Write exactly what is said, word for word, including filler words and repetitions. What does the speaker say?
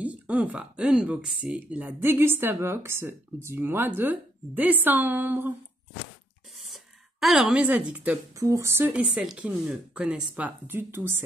On va unboxer la Degustabox du mois de décembre. Alors mes addicts, pour ceux et celles qui ne connaissent pas du tout